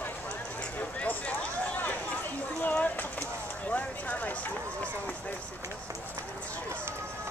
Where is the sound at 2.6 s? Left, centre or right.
Left.